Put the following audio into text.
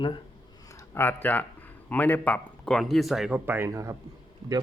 นะ อาจจะไม่ได้ปรับก่อนที่ใส่เข้าไปนะครับ เดี๋ยว